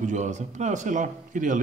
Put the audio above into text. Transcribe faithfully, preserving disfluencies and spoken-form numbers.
De Oz, né? Pra, sei lá, queria ler.